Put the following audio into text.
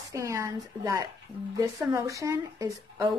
Understands that this emotion is